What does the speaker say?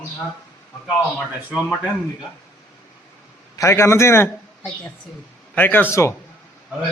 પકાવવા માટે, શો માટે એમ નીકા. ઠાયકા નથી ને? ઠાયકા જ છો. હવે.